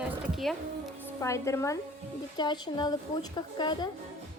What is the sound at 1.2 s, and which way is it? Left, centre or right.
A woman's voice, centre.